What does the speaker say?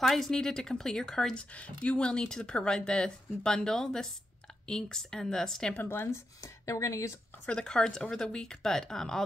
Supplies needed to complete your cards. You will need to provide the bundle, this inks and the Stampin' Blends that we're going to use for the cards over the week, but all